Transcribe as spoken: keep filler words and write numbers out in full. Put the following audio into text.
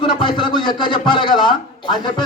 పైసలకు ఎక్క చెప్పాలి కదా అని చెప్పి.